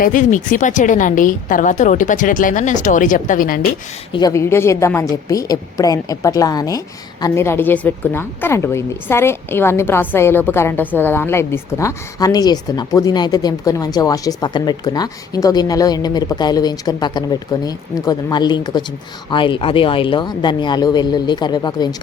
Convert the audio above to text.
అయితే ఇది మిక్సీ పచ్చడేనండి. తర్వాత రోటి పచ్చడి ఎట్లయిందో నేను స్టోరీ చెప్తా వినండి. ఇక వీడియో చేద్దామని చెప్పి ఎప్పట్లానే అన్నీ రెడీ చేసి పెట్టుకున్నా, కరెంట్ పోయింది. సరే ఇవన్నీ ప్రాసెస్ అయ్యేలోపు కరెంట్ వస్తుంది కదా అని లైట్ తీసుకున్నా, అన్నీ చేస్తున్నా. పుదీనా అయితే తెంపుకొని మంచిగా వాష్ చేసి పక్కన పెట్టుకున్నా. ఇంకో గిన్నెలో ఎండు మిరపకాయలు వేయించుకొని పక్కన పెట్టుకొని, మళ్ళీ ఇంకా కొంచెం ఆయిల్, అదే ఆయిల్లో ధనియాలు, వెల్లుల్లి, కరివేపాకు వేయించుకొని.